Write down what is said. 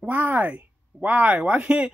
Why? Why? Why can't?